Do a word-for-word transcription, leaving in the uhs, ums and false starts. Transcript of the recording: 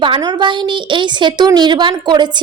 বানর বাহিনী এই সেতু নির্মাণ করেছে।